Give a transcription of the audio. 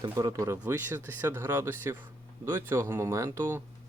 Температури вище 60 градусів. До цього моменту.